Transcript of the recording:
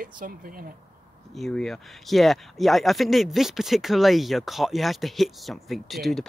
Hit something, innit? Area. Yeah. I think that this particular laser, you have to hit something to do the.